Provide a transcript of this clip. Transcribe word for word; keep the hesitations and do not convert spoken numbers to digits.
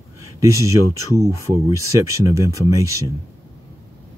This is your tool for reception of information.